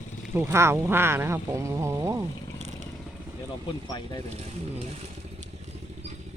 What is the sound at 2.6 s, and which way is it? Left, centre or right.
Motorcycle, right.